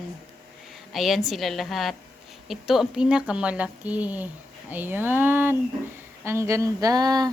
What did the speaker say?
Ayan sila lahat. Ito ang pinakamalaki. Ayan. Ang ganda.